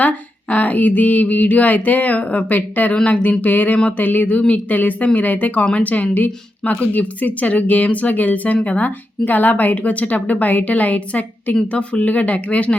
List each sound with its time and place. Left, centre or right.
0.5 s a woman's voice: left
2.9 s a woman's voice: left